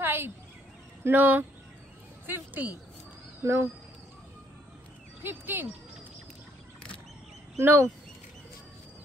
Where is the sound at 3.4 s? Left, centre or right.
Right.